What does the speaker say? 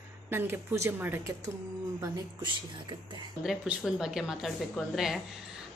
ನನಗೆ ಪೂಜೆ ಮಾಡೋಕ್ಕೆ ತುಂಬಾ ಖುಷಿ ಆಗುತ್ತೆ. ಅಂದರೆ ಪುಷ್ಪನ ಬಗ್ಗೆ ಮಾತಾಡಬೇಕು ಅಂದರೆ.